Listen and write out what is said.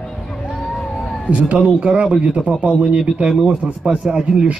Затонул корабль, где-то попал на необитаемый остров, спасся один лишь.